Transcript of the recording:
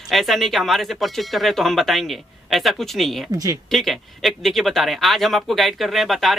ऐसा नहीं कि हमारे से परचेज कर रहे हैं तो हम बताएंगे, ऐसा कुछ नहीं है। जी। ठीक है, एक देखिए बता रहे हैं, आज हम आपको गाइड कर रहे हैं, बता रहे।